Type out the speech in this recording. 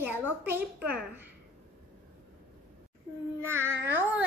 Yellow paper. Now